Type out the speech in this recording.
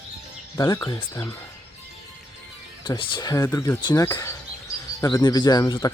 Daleko jestem. Cześć, drugi odcinek. Nawet nie wiedziałem, że tak.